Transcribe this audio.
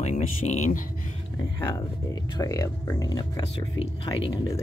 Machine. I have a tray of Bernina presser feet hiding under